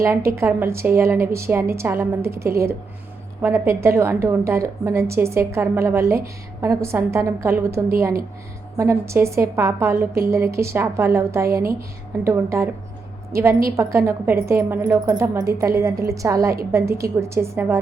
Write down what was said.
ఎలాంటి కర్మలు చేయాలనే విషయాన్ని చాలామందికి తెలియదు. మన పెద్దలు అంటూ ఉంటారు, మనం చేసే కర్మల వల్లే మనకు సంతానం కలుగుతుంది అని, మనం చేసే పాపాలు పిల్లలకి శాపాలు అవుతాయని అంటూ ఉంటారు. ఇవన్నీ పక్కనకు పెడితే మనలో కొంతమంది తల్లిదండ్రులు చాలా ఇబ్బందికి గురి చేసిన వారు.